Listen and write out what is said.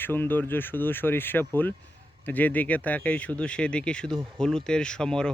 সৌন্দর্য শুধু সরিষা ফুল, যেদিকে তাকাই শুধু সেদিকে শুধু হলুদের সমারোহ।